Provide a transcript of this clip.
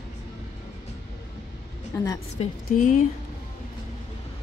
And that's 50.